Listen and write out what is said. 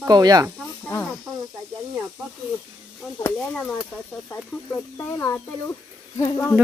Cầu ya.